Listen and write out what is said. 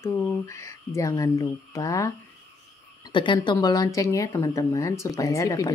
Jangan lupa tekan tombol lonceng ya teman-teman, supaya dapat.